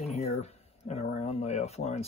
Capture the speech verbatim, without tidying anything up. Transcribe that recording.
In here and around the uh, flying.